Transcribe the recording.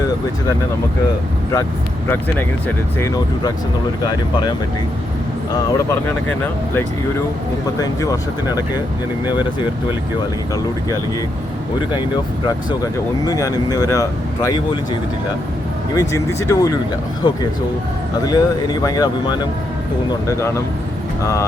വെച്ച് തന്നെ നമുക്ക് ഡ്രഗ്സിന് അഗേൻസ്റ്റ് ആയിട്ട് say no to drugs എന്നുള്ളൊരു കാര്യം പറയാൻ പറ്റി. അവിടെ പറഞ്ഞ കണക്ക് തന്നെ, ലൈക്ക് ഈ ഒരു 35 വർഷത്തിനിടയ്ക്ക് ഞാൻ ഇന്നേ വരെ സിഗരറ്റ് വലിക്കുകയോ അല്ലെങ്കിൽ കള്ളുകുടിക്കുകയോ അല്ലെങ്കിൽ ഒരു കൈൻഡ് ഓഫ് ഡ്രഗ്സോ കഞ്ചോ ഒന്നും ഞാൻ ഇന്നേ വരെ ട്രൈ പോലും ചെയ്തിട്ടില്ല, ഈവൻ ചിന്തിച്ചിട്ട് പോലുമില്ല. ഓക്കെ, സോ അതിൽ എനിക്ക് ഭയങ്കര അഭിമാനം തോന്നുന്നുണ്ട്. കാരണം